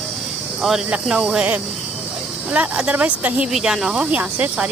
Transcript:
और लखनऊ है, मतलब अदरवाइज़ कहीं भी जाना हो यहाँ से सारी।